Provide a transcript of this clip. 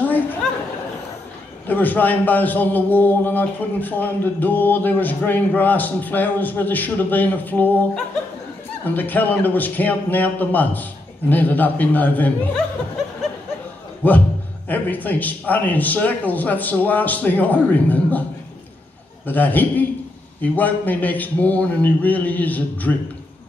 Sake. There was rainbows on the wall and I couldn't find the door. There was green grass and flowers where there should have been a floor. And the calendar was counting out the months and ended up in November. Well, everything spun in circles. That's the last thing I remember. But that hippie, he woke me next morning and he really is a drip.